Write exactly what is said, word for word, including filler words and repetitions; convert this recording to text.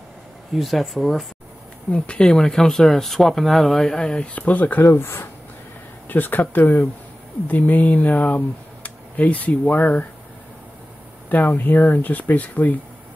Use that for reference. Okay, when it comes to swapping that out, I, I, I suppose I could have just cut the, the main um, A C wire down here and just basically